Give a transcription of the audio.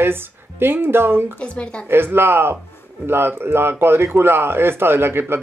Es Ding Dong. Es verdad. Es la cuadrícula esta de la que platicamos.